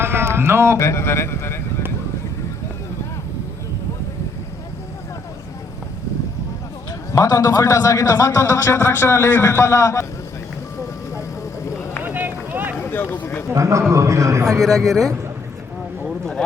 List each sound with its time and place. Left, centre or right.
0.0 s speech: right
0.8 s a man's voice: left
7.1 s a man's voice: left
8.4 s a man's voice: left
12.0 s run: right
12.9 s a sound: left
13.5 s a man's voice: right
14.6 s speech: centre
16.0 s a sound: centre